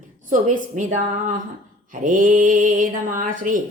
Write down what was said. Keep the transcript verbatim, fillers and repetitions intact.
സുവിസ്മിതാഃ. ഹരേ നമഃ. ശ്രീ.